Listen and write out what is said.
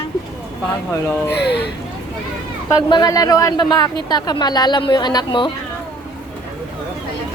翻去咯。 Pag mga laruan ba makakita ka, maalala mo yung anak mo?